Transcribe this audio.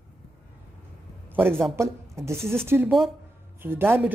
For example, this is a steel bar, so the diameter